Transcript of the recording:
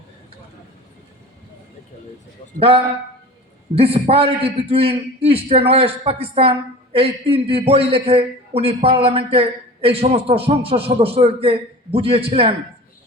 The Disparity Between East and West Pakistan, এই তিনটি বই লেখে উনি পার্লামেন্টে এই সমস্ত সংসদ সদস্যদেরকে বুঝিয়েছিলেন।